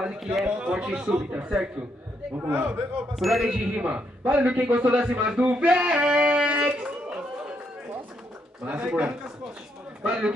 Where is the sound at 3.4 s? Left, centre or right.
Right.